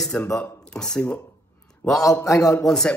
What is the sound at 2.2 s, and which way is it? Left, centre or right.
Speech, left.